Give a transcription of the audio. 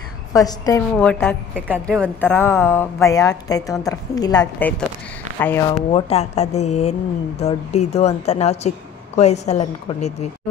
First time vote ಹಾಕಬೇಕಾದ್ರೆ ಒಂಥರ ಭಯ ಆಗ್ತಾಯಿತ್ತು, ಒಂಥರ ಫೀಲ್ ಆಗ್ತಾಯಿತ್ತು. ಅಯ್ಯೋ, ಓಟ್ ಹಾಕೋದು ಏನು ದೊಡ್ಡ ಇದು ಅಂತ ನಾವು ಚಿಕ್ಕ ವಯಸ್ಸಲ್ಲಿ ಅಂದ್ಕೊಂಡಿದ್ವಿ.